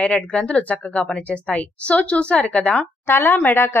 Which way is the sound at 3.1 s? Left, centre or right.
Left.